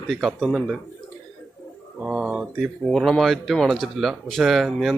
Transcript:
തീ കത്തുന്നുണ്ട്. തീ പൂർണ്ണമായിട്ടും അണച്ചിട്ടില്ല. പക്ഷേ.